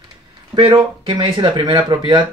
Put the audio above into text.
Pero, ¿qué me dice la primera propiedad?